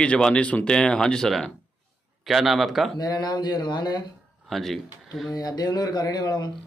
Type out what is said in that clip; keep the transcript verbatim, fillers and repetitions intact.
की जबानी सुनते हैं। हाँ जी सर, क्या नाम है आपका? मेरा नाम जी हनुमान है। हाँ जी। तो मैं यहाँ देवनगर का रहने वाला हूँ।